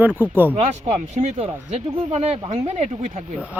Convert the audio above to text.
খুব কম, রস কম, সীমিত রস, যেটুকু মানে ভাঙবেন এটুকুই থাকবে।